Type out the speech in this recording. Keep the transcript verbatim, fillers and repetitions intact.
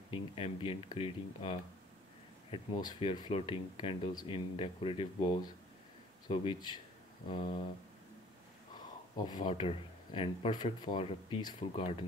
Ambient, creating a atmosphere, floating candles in decorative bowls, so which uh, of water, and perfect for a peaceful garden.